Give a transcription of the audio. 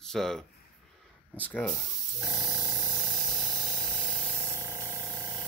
So let's go.